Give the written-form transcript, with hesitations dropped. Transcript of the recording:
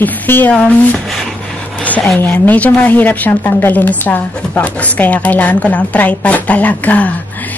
Film. So, ayan. Medyo mahirap siyang tanggalin sa box. Kaya kailangan ko ng tripod talaga.